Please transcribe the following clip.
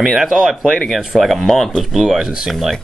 I mean, that's all I played against for like a month was Blue Eyes, it seemed like.